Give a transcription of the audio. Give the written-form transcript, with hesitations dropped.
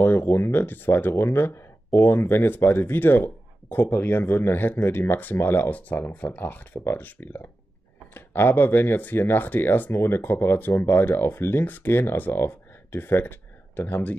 Neue Runde, die zweite Runde. Und wenn jetzt beide wieder kooperieren würden, dann hätten wir die maximale Auszahlung von 8 für beide Spieler. Aber wenn jetzt hier nach der ersten Runde Kooperation beide auf links gehen, also auf Defekt, dann haben sie